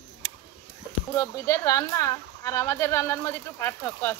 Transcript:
মুরব্বীদের রান্না আর আমাদের রান্নার মধ্যে একটু পার্থক্য আছে।